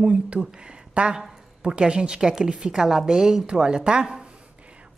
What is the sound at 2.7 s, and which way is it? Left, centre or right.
A woman's voice, centre.